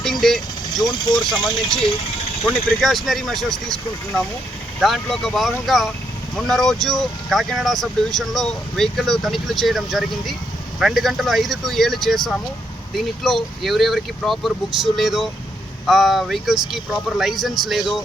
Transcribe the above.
Day June 4 సంబంధించి కొన్ని precautionary measures తీసుకుంటున్నాము. దాంట్లో ఒక భాగంగా మొన్న రోజు కాకినాడ సబ్ డివిజన్లో వెహికల్ తనిఖీలు చేయడం జరిగింది. 2 గంటలు 5 to 7 చేసాము. దీనిట్లో ఎవరెవరికి ప్రాపర్ బుక్స్ లేదో, వెహికల్స్కి ప్రాపర్ లైసెన్స్ లేదో.